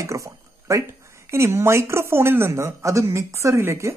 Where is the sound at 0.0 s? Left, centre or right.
Right.